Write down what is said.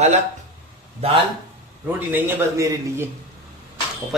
पालक दाल रोटी नहीं है बस मेरे लिए।